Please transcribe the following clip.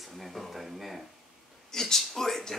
よね、絶対にね。一上じゃ。